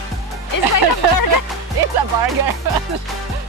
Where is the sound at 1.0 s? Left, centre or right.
Right.